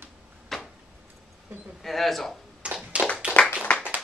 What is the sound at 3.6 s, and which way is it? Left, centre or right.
Clapping, left.